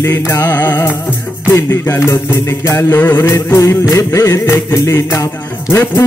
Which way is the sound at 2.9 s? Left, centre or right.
Left.